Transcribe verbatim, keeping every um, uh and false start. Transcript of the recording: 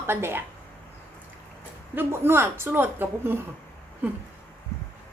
ปลาแดก หรือนัวสุรสกับบุ้ง